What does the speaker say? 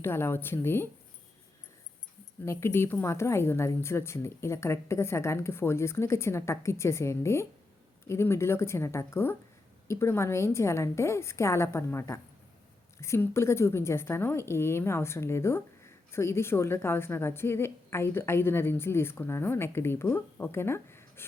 అలా వచ్చింది. Neck deep మాత్రం 5.5 ఇంచులు వచ్చింది. ఇలా కరెక్ట్గా సగానికి ఫోల్డ్ చేసుకుని ఒక చిన్న టక్ ఇచ్చేసేయండి. ఇది మిడిల్ ఒక చిన్న టక్కు. ఇప్పుడు మనం ఏం చేయాలంటే స్కాలప్ అనమాట. సింపుల్గా చూపించేస్తాను, ఏమీ అవసరం లేదు. సో ఇది షోల్డర్ కావాల్సిన ఖర్చు. ఇది 5.5 ఇంచులు తీసుకున్నాను నెక్ డీపు, ఓకేనా.